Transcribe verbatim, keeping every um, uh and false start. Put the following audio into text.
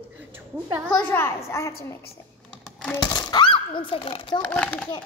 Close your eyes. I have to mix it. Mix. Ah! One second. Don't look. You can't.